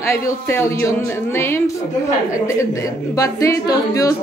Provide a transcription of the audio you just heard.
I will tell you names, but date of birth.